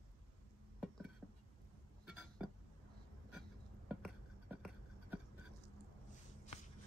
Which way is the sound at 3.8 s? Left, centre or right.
Centre.